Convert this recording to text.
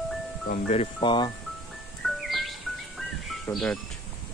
From very far, so that.